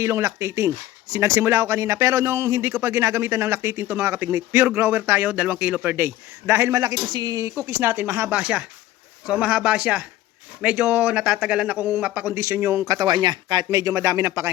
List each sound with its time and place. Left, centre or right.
0.0 s speech: right
6.0 s speech: right
6.7 s a man's voice: right
7.1 s speech: right
7.4 s speech: right
8.3 s speech: centre
12.3 s speech: right
12.8 s speech: right
13.7 s speech: right